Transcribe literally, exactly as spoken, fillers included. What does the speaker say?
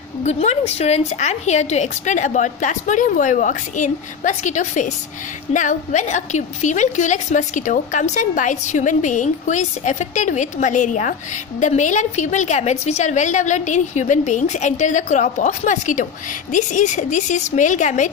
Good morning students, I am here to explain about Plasmodium vivax in mosquito phase. Now, when a female Culex mosquito comes and bites human being who is affected with malaria, the male and female gametes which are well developed in human beings enter the crop of mosquito. This is, this is male gamete.